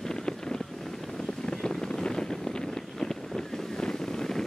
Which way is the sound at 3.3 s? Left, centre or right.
Centre.